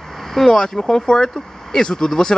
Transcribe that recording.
Um ótimo conforto, isso tudo você